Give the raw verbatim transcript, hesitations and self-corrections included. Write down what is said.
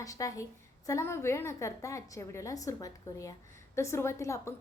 नाश्ता आहे. चला मग वेळ न करता आजच्या व्हिडिओला सुरुवात करूया. तर सुरुवातीला आपण